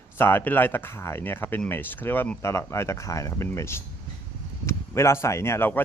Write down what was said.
สายเป็นลายตะข่ายเนี่ยครับเป็น mesh เขาเรียกว่าตลายตะข่ายนะครับเป็น mesh เวลาใส่เนี่ยเราก็